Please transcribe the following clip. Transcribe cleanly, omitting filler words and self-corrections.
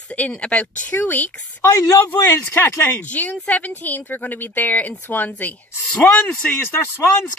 In about 2 weeks. I love Wales, Kathleen. June 17th, we're going to be there in Swansea. Swansea? Is there swans,